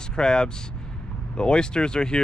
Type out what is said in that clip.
Crabs. The oysters are here.